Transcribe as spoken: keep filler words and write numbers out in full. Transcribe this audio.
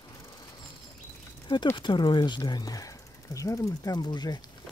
Это второе здание казармы. Там уже.